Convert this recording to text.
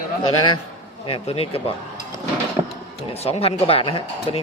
เดี๋ยวนะเนี่ยตัวนี้กระบอก2,000 กว่าบาทนะฮะตัวนี้